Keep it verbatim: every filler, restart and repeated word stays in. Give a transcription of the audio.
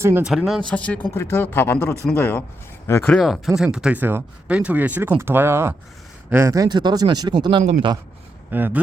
수 있는 자리는 샤시, 콘크리트 다 만들어 주는 거예요. 예, 그래야 평생 붙어 있어요. 페인트 위에 실리콘 붙어봐야, 예, 페인트 떨어지면 실리콘 끝나는 겁니다. 예, 무조건.